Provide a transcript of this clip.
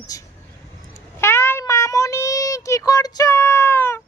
এই মামনি, কি করছো?